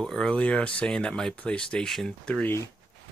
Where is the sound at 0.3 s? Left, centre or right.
Centre.